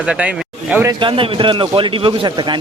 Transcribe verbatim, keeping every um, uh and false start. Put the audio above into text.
Time आहे. Average कांदा मित्रांनो, क्वालिटी बघू शकता. कांदा.